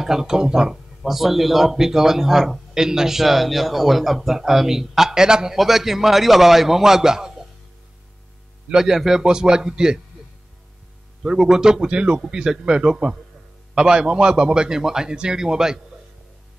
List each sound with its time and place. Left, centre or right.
0.0 s a man's voice: centre
8.7 s speech: centre
11.2 s speech: centre